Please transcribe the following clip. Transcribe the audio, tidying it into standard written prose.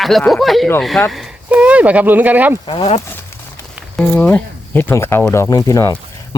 แล้วโอ้ย พี่น้องครับ โอ้ยมาครับลุ้นกันครับ ครับ โอ้ยเฮ็ดเพิ่งเขาดอกหนึงพี่น้อง